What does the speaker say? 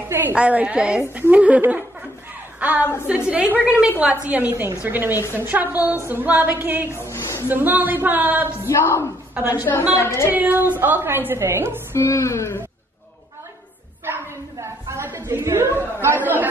Thanks, I like guys. So today we're going to make lots of yummy things. We're going to make some truffles, some lava cakes, some lollipops, yum, a bunch of mocktails, all kinds of things. I like the cinnamon the best. I like the ginger.